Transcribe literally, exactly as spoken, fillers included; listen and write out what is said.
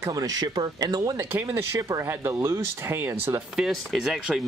Come in a shipper, and the one that came in the shipper had the loose hand, so the fist is actually